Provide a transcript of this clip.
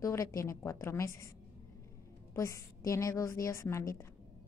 Octubre tiene 4 meses. Pues tiene 2 días malita.